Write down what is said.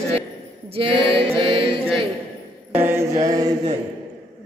జై జై జై. జై జై.